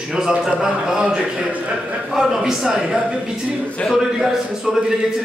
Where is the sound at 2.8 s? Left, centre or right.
Right.